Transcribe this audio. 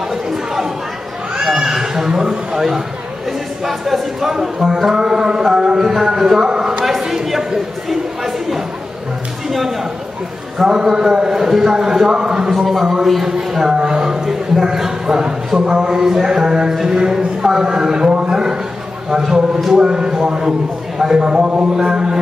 This is Pastor Siton. បាទក្រោយគាត់អធិដ្ឋានបញ្ចប់ My senior, senior. ក្រោយគាត់អធិដ្ឋានបញ្ចប់ខ្ញុំសូមឲ្យអ្នកបាទសូមឲ្យអ្នកដែលច្រៀងអត់រំហ្នឹងឈរជួររំនោះហើយបើបងប្អូនណា។